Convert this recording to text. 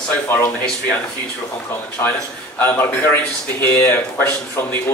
So far on the history and the future of Hong Kong and China. But I'd be very interested to hear questions from the